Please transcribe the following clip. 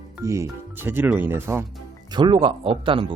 이 재질로 인해서 결로가 없다는 부분.